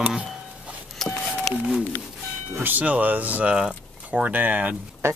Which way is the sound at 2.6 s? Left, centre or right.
Right.